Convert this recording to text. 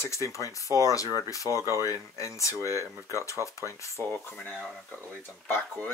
16.4 as we read before going into it, and we've got 12.4 coming out, and I've got the leads on backwards.